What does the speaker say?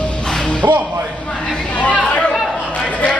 Come on, Mike. Come on, everything.